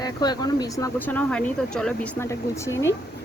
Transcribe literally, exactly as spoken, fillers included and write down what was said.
দেখো এখনও বিছনা গোছানো হয়নি, তো চলো বিছনাটা গুছিয়ে নিই।